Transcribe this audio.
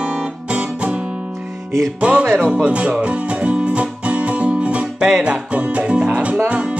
Il povero consorte, per accontentarla,